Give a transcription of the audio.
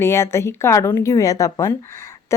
आता ही काढून घेऊयात आपण. तर.